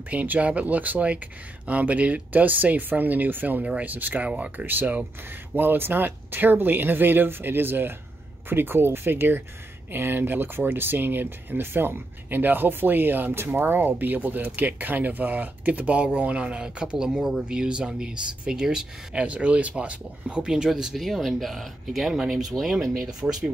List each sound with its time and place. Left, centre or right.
0.1 s speech: right
19.2 s speech: right; by 22.8 s centre
23.2 s speech: right